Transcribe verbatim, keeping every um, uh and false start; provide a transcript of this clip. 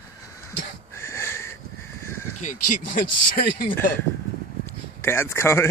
I can't keep mine straightened up. Dad's coming.